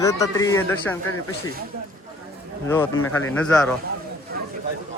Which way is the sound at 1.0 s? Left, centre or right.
Left.